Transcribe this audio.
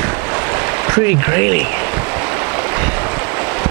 Pretty grayling.